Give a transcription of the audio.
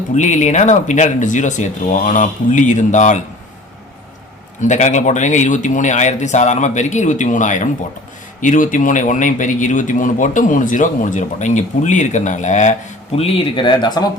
புள்ளி இல்லைன்னா நம்ம பின்னாடி 2 ஜீரோ சேர்த்துருவோம். ஆனால் புள்ளி இருந்தால் இந்த கணக்கில் போட்டோம் இல்லைங்க, 23 ஆயிரத்தையும் சாதாரணமாக பெருக்கி 23,000 போட்டோம். 23 ஒன்றையும் பெருக்கி 23 போட்டு 3 0க்கு 3 0 போட்டோம். இங்கே புள்ளி இருக்கிறனால புள்ளி இருக்கிற தசம.